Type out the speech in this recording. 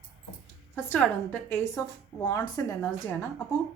First card വന്നിട്ട് ace of വാൺസിൻ്റെ എനർജിയാണ്. അപ്പോൾ